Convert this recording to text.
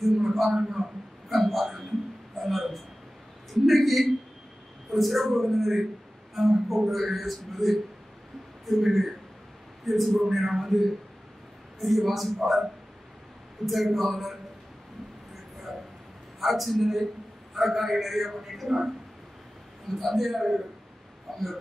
இது மூலம் காணொலி மூலம் உட்கார்ந்து பார்க்குறது அது மாதிரி இருந்துச்சு. இன்றைக்கு ஒரு சிறப்பு விருந்தினரை நாம் கூப்பிடுறது என்பது திருமிகு பி.எல். சுப்பிரமணியன் வந்து பெரிய வாசிப்பாளர், புத்தக காவலர், அறச்சிந்தனை அறக்காரிகள் நிறைய பண்ணிட்டு இருக்காங்க. அவங்க தந்தையார் அவங்க.